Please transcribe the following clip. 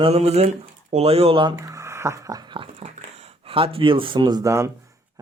Kanalımızın olayı olan Hot Wheels'ımızdan.